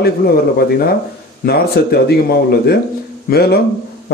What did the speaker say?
காலிஃப்ளவரில் பார்த்தீங்கன்னா நார் சத்து அதிகமாக உள்ளது. மேலும்